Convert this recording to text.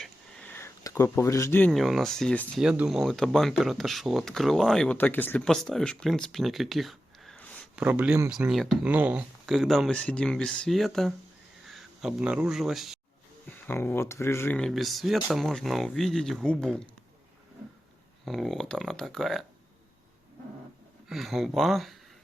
Такое повреждение у нас есть. Я думал, это бампер отошел от крыла. И вот так, если поставишь, в принципе, никаких проблем нет. Но когда мы сидим без света, обнаружилось, вот в режиме без света можно увидеть губу. Вот она такая губа.